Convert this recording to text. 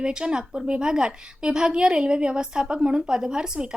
रेल्वेच्या नागपूर विभागात विभागीय रेल्वे व्यवस्थापक म्हणून पदभार स्वीकारला.